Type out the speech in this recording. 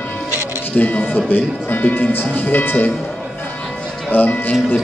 Stehen und verbellt, am Beginn sicherer zeigen, am Ende.